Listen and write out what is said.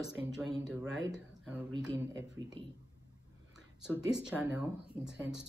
Just enjoying the ride and reading every day. So this channel intends